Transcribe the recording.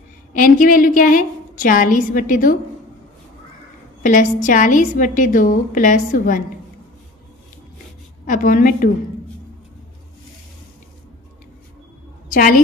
N की value क्या है, 40/2 प्लस 40/2 प्लस 1 अपॉन में 2। 40।